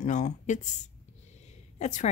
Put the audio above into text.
know. That's where